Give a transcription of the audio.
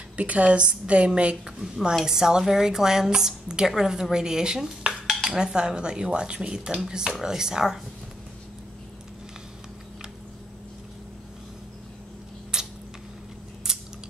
Because they make my salivary glands get rid of the radiation. And I thought I would let you watch me eat them because they're really sour.